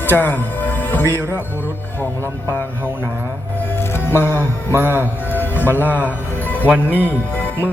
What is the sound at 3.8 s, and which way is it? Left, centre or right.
Music, left.